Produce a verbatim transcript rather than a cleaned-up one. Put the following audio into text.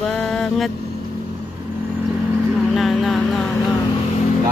Banget. Nah, nah, nah, nah, nah.